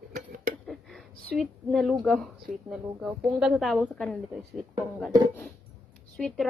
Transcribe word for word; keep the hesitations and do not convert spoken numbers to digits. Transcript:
Sweet na lugaw. Sweet na lugaw. Ponggal sa tawag sa kanila dito. Sweet ponggal. Sweet.